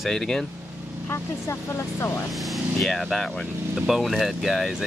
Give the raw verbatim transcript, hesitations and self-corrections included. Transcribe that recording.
Say it again. Pachycephalosaurus. Yeah, that one. The bonehead guys.